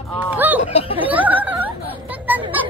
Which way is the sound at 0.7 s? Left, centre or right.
Left.